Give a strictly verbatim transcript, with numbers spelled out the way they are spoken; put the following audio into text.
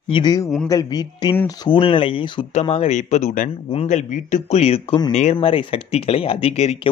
இது உங்கள் வீட்டின் சூழ்நிலையை சுத்தமாக வைப்பதுடன் உங்கள் வீட்டுக்குள் இருக்கும் நேர்மறை சக்திகளை அதிகரிக்க.